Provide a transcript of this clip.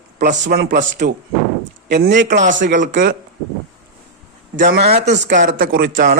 +1 +2 എന്നീ ക്ലാസ്സുകൾക്ക് ജമാഅത്ത് നിസ്കാരത്തെക്കുറിച്ചാണ്.